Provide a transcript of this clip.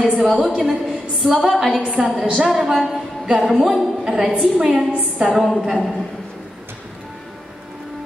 Заволокиных, слова Александра Жарова, «Гармонь, родимая сторонка».